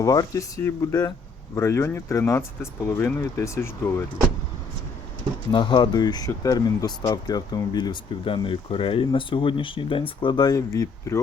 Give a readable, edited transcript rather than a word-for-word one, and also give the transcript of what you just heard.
Вартість її буде в районі 13,5 тисяч доларів. Нагадую, що термін доставки автомобілів з Південної Кореї на сьогоднішній день складає від 3